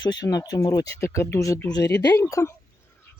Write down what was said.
Щось вона в цьому році така дуже-дуже ріденька.